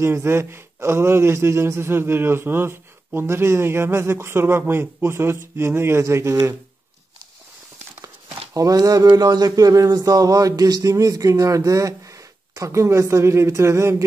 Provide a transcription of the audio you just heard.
Yasaları değiştireceğimize söz veriyorsunuz. Bunları yerine gelmezse kusura bakmayın. Bu söz yerine gelecek dedi. Haberler böyle ancak bir haberimiz daha var. Geçtiğimiz günlerde Takvim Gazetesi haberiyle bitirelim.